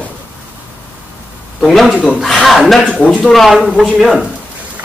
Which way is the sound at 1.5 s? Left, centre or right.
Centre.